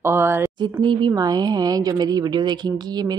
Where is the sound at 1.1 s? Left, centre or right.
Right.